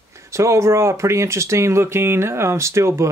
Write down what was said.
So overall, a pretty interesting looking steelbook.